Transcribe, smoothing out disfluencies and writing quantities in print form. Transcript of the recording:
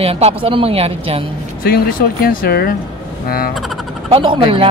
Ayan, tapos anong mangyari dyan? So yung result niyan, sir, Paano ko malalaman?